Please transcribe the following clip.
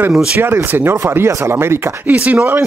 Renunciar el señor Farías al América. Y si no deben